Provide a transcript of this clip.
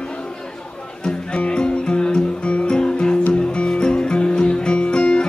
(no speech)